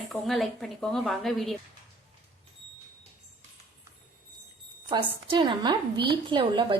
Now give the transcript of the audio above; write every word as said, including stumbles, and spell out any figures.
பண்ணிக்கோங்க, லைக் பண்ணிக்கோங்க. வாங்க வீடியோ. ஃபஸ்ட்டு நம்ம வீட்டில் உள்ள.